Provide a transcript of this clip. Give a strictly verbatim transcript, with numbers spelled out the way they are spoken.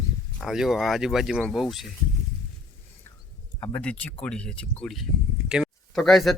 આ જો, આ આજુબાજુમાં બહુ છે. આ બધી ચીકુડી છે, ચીકુડી. કેમ તો ગાઈસ.